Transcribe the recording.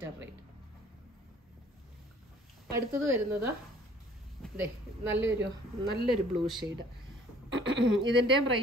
Rate. അടുത്തത് വരുന്നത് ദേ നല്ലൊരു ബ്ലൂ ഷെയ്ഡ്. ഇതിന്റെ.